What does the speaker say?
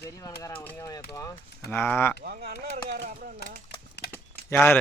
நான் யார்?